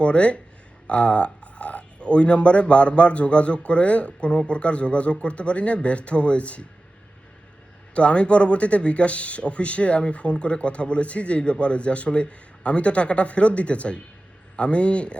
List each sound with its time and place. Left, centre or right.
0.0 s a man's voice: left
7.9 s speech: left